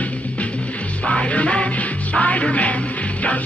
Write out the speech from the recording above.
Spider-Man, Spider-Man, does.